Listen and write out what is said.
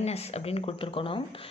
அப்படின்னு கொடுத்துருக்கணும்.